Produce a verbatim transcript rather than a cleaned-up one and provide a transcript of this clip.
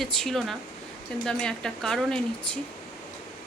ছিল না, কিন্তু আমি একটা কারণে নিচ্ছি।